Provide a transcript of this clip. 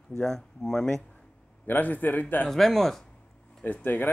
Ya, mamé. Gracias, Tierrita. Nos vemos. Gracias.